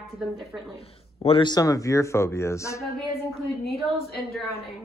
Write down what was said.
To them differently. What are some of your phobias? My phobias include needles and drowning.